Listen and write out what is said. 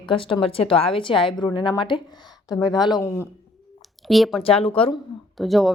Customer છે તો આવે છે આઈબ્રો એના માટે. તો મેં હાલો હું એ પણ ચાલુ કરું. તો જો.